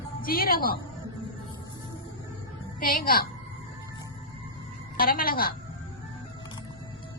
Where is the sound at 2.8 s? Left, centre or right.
Left.